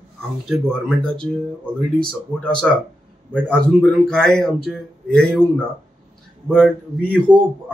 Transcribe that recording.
आमचे गव्हर्मेंटाचे already support आसा, but अजून पर्यंत कांय आमचे हे येवंक ना, but we hope.